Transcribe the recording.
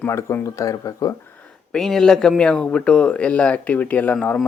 ಮಾಡ್ಕೊತಾ ಇರಬೇಕು. ಪೇಯ್ನ್ ಎಲ್ಲ ಕಮ್ಮಿ ಆಗೋಗ್ಬಿಟ್ಟು ಎಲ್ಲ ಆ್ಯಕ್ಟಿವಿಟಿ ಎಲ್ಲ ನಾರ್ಮಲ್.